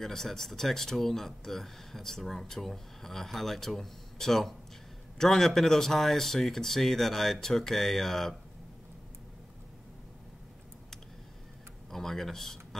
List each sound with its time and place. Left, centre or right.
0.0 s speech: centre
11.9 s speech: centre